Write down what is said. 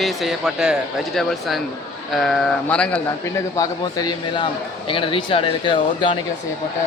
செய்யப்பட்ட vegetables and மரங்கள் தான். பின்னுக்கு பார்க்க போது தெரியும், எல்லாம் எங்களோட ரீச்சார்டு இருக்கிற ஆர்கானிக்கில் செய்யப்பட்ட.